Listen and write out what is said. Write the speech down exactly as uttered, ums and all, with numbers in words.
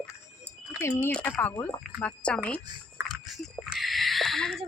এমনি একটা পাগল বাচ্চা মেয়ে।